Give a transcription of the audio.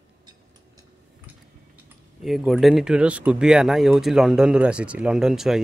ଏ golden ରିଟ୍ରିଭର ସ୍କୁବିଆନା, ଇଏ ହେଉଛି ଲଣ୍ଡନରୁ ଆସିଛି, ଲଣ୍ଡନ ଛୁଆ।